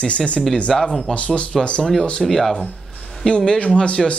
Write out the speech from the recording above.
Se sensibilizavam com a sua situação e lhe auxiliavam. E o mesmo raciocínio.